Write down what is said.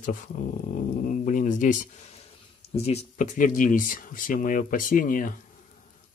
Блин, здесь подтвердились все мои опасения.